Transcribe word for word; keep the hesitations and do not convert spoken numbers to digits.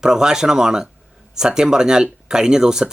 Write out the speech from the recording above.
പ്രഭാഷണമാണ് സത്യം പറഞ്ഞാൽ കഴിഞ്ഞ ദിവസത്തെ.